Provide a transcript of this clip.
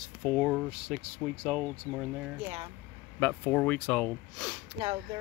4, 6 weeks old, somewhere in there. Yeah. About 4 weeks old. No, they're